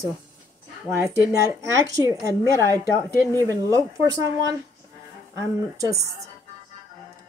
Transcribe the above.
So, well, I did not actually admit I didn't even look for someone. I'm just.